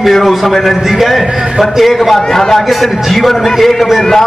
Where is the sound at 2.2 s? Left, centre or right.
Centre.